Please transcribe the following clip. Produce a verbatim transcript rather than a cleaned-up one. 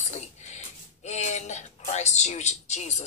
In Christ Jesus.